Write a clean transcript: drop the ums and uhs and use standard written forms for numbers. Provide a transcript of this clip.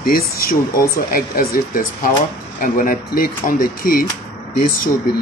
This should also act as if there's power, and when I click on the key, this should be